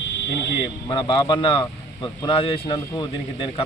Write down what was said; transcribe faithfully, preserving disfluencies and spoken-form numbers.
దీనికి మన బాబన్న పునాది వేసినందుకు దీనికి దీని.